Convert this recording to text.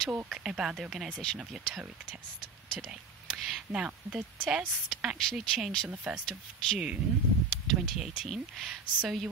Talk about the organization of your TOEIC test today. Now, the test actually changed on the 1st of June 2018, so you